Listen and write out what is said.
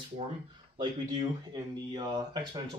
Form like we do in the exponential.